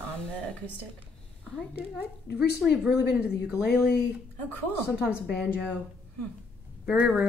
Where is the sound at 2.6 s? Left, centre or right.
Centre.